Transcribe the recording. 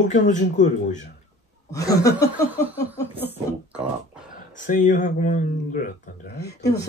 東京の人口より多いじゃん。そうか。 1400万ぐらいだったんじゃない？でもそ